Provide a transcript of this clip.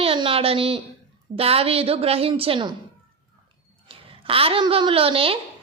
ఉన్నాడని దావీదు గ్రహించెను. ఆరంభంలోనే.